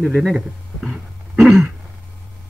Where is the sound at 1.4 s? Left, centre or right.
Centre.